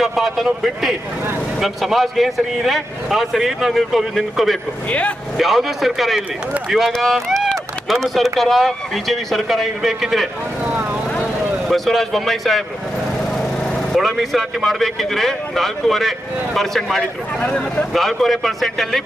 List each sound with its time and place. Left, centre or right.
0.0 s speech: centre
4.9 s speech: centre
5.4 s speech: centre
11.7 s speech: centre
13.6 s a sound: centre
14.2 s speech: centre
17.0 s speech: centre
17.9 s speech: centre